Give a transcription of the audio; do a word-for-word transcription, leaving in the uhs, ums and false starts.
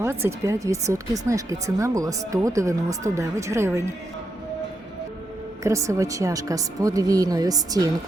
двадцять п'ять відсотків знижки. Ціна була сто дев'яносто дев'ять гривень. Красива чашка з подвійною стінкою.